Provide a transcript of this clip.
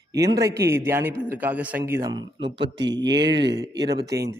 இன்றைக்கு தியானிப்பதற்காக சங்கீதம் 37:25.